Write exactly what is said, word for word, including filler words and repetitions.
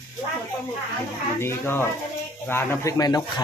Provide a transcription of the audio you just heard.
วันนี้ก็ ร้านน้ำพริกแม่นก